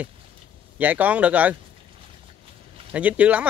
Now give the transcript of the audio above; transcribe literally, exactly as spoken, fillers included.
Vài con được rồi. Nó dính dữ lắm.